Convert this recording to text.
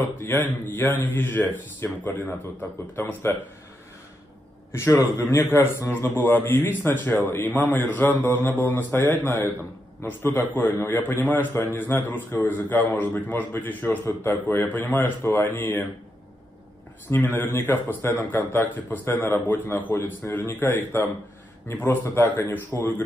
Я не въезжаю в систему координат вот такой, потому что, еще раз говорю, мне кажется, нужно было объявить сначала, и мама Ержан должна была настоять на этом. Ну что такое? Ну я понимаю, что они не знают русского языка, может быть, еще что-то такое. Я понимаю, что они с ними наверняка в постоянном контакте, в постоянной работе находятся. Наверняка их там не просто так, они в школу.